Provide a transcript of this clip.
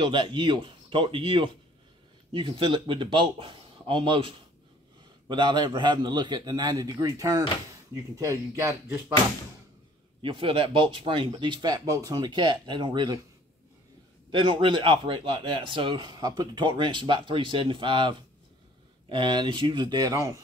That yield, torque to yield, you can feel it with the bolt almost without ever having to look at the 90-degree turn. You can tell you got it just by, you'll feel that bolt spring. But these fat bolts on the Cat, they don't really operate like that. So I put the torque wrench about 375, and it's usually dead on.